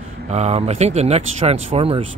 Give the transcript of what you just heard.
I think the next Transformers